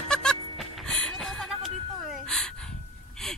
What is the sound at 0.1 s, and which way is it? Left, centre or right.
Music, centre.